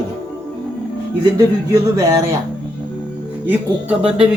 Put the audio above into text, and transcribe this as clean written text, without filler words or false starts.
ഇതിന്റെ രുചിയൊന്ന് വേറെയാണ്. ഈ കുക്കമ്പറിന്റെ.